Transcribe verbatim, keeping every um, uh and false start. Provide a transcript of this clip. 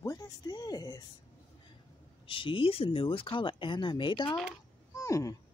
What is this? She's new. It's called an anime doll. Hmm.